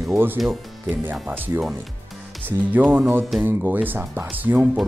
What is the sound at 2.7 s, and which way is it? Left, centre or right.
Speech, right.